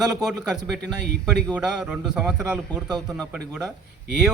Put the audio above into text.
వందల కోట్లు ఖర్చు పెట్టినా ఇప్పటికి కూడా 2 సంవత్సరాలు పూర్తవుతున్నప్పటికి కూడా ఏ